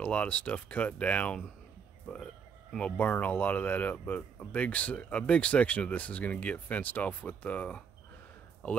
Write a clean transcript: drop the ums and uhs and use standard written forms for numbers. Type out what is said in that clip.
A lot of stuff cut down, but I'm gonna burn a lot of that up. But a big section of this is gonna get fenced off with